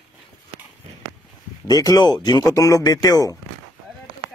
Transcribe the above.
देख लो जिनको तुम लोग देते हो।